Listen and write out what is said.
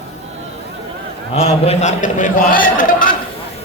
มวยซ้ายเจอมวยขวา